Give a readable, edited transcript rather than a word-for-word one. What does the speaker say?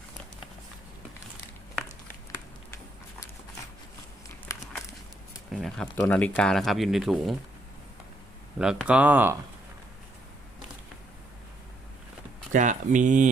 นี่นะครับ ตัวนาฬิกานะครับอยู่ในถุง แล้วก็ จะมี